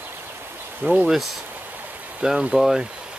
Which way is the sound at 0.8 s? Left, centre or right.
Right.